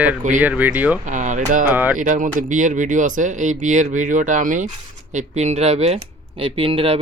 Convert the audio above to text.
বিয়ের ভিডিও। আর এটার মধ্যে বিয়ের ভিডিও আছে। এই বিয়ের ভিডিওটা আমি এই পেন ড্রাইভে।